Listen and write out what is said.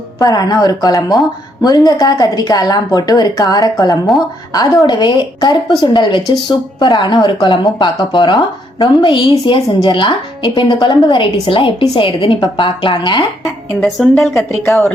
சூப்பரான ஒரு குழம்பும், முருங்கைக்காய் கத்திரிக்காய் எல்லாம் போட்டு ஒரு கார குழம்பும், அதோடவே கருப்பு சுண்டல் வச்சு சூப்பரான ஒரு குழம்பும் பார்க்க போறோம். ரொம்ப ஈஸியா செஞ்சிடலாம். இப்போ இந்த குழம்பு வெரைட்டிஸ் எல்லாம் எப்படி செய்யறதுன்னு இப்ப பார்க்கலாங்க. இந்த சுண்டல் கத்திரிக்காய்.